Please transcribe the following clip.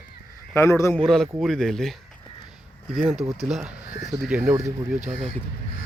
ನಾನು ನೋಡಿದಾಗ ಮೂರ್ನಾಲ್ಕು ಊರಿದೆ ಇಲ್ಲಿ. ಇದೇನಂತ ಗೊತ್ತಿಲ್ಲ, ಸದ್ಯಕ್ಕೆ ಎಣ್ಣೆ ಹೊಡೆದು ಹೊಡೆಯೋ ಜಾಗ ಆಗಿದೆ.